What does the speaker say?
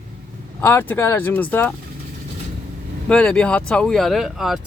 Artık aracımızda böyle bir hata uyarı artık.